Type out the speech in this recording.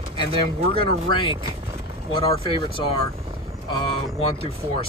And then we're gonna rank what our favorites are, 1 through 4.